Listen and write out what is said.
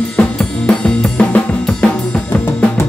(no speech)